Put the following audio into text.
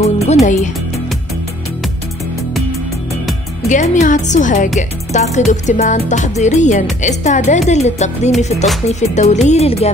جنيه. جامعة سوهاج تعقد اجتماعا تحضيريا استعدادا للتقديم في التصنيف الدولي للجامعة.